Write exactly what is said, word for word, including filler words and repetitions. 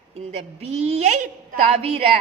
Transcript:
இந்த பியை தவிர.